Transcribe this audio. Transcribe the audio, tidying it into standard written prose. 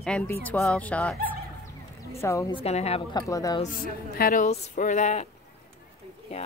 And B12 shots. So he's going to have a couple of those petals for that. Yeah.